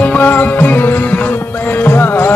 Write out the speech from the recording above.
माफी।